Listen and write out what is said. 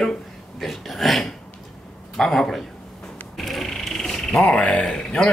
Del terreno. Vamos a por ello. No, señores.